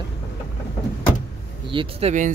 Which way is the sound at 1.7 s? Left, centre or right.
Right.